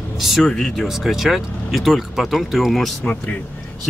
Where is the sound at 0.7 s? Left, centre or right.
Centre.